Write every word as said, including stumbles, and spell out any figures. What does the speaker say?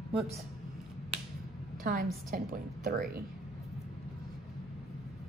Whoops, times ten point three.